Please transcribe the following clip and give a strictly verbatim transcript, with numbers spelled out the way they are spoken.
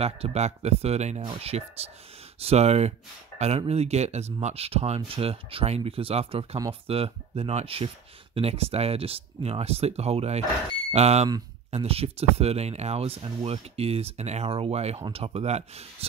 Back to back, the thirteen hour shifts. So I don't really get as much time to train because after I've come off the, the night shift, the next day I just, you know, I sleep the whole day. Um, and the shifts are thirteen hours and work is an hour away on top of that. So